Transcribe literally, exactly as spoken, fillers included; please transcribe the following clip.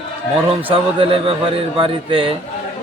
মরহুম সাবুদ আলী ব্যাপারীর বাড়িতে।